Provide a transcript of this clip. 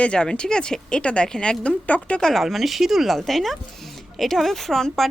যাবেন, ঠিক আছে? এটা দেখেন একদম টকটকা লাল, মানে সিঁদুর লাল, তাই না? এটা হবে ফ্রন্ট পার্ট।